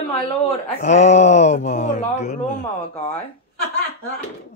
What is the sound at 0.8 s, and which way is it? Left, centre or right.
Speech, left.